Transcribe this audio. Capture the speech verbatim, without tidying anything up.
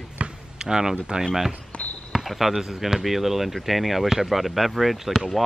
I don't know what to tell you, man. I thought this was gonna be a little entertaining. I wish I brought a beverage, like a water.